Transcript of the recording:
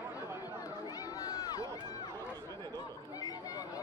Mene je dobro.